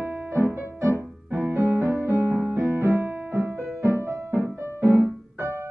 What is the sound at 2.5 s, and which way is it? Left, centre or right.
Keyboard, right.